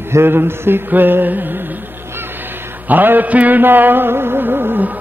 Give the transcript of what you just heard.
Hidden secret. I fear not.